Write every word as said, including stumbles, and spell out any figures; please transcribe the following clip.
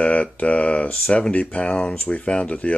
At uh, seventy pounds, we found that the